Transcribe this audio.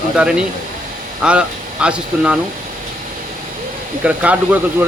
ఉంటారని ఆశిస్తున్నాను. ఇక్కడ కార్డు కూడా చూడ.